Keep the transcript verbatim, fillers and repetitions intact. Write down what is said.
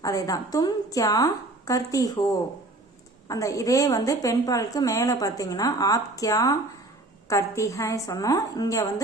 அதே தான் தும் கியா கர்த்தி ஹோ. அந்த இதே வந்து பெண்பாலுக்கு மேலே பார்த்தீங்கன்னா ஆப் கியா கர்த்தி ஹை சொன்னோம். இங்கே வந்து.